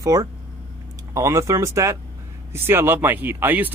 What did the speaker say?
On the thermostat. You see, I love my heat. I used to